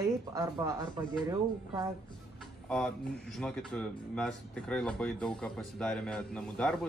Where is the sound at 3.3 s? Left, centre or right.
Centre.